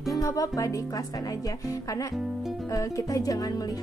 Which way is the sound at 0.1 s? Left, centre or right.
Left.